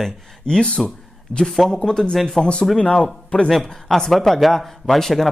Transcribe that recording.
Isso de forma, como eu estou dizendo, de forma subliminar. Por exemplo, você vai pagar, vai chegar na